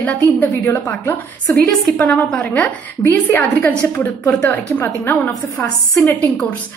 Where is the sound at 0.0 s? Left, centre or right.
Left.